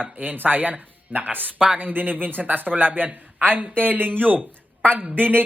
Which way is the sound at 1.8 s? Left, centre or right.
Right.